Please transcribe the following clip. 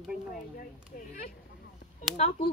Tao.